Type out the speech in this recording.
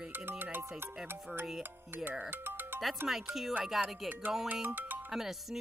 In the United States every year. That's my cue. I got to get going. I'm going to snooze.